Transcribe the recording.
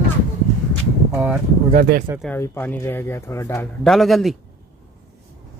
और उधर देख सकते हैं अभी पानी रह गया थोड़ा, डालो जल्दी।